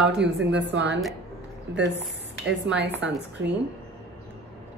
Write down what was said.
Out using this one. This is my sunscreen.